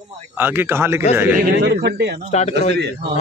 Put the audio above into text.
आगे कहाँ लेके जाएगा? स्टार्ट करवाइए।